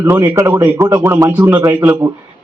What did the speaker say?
Loan ఎక్కడ కూడా ఎగ్గొట్టకుండా మంచిగా ఉన్న రైతులకు.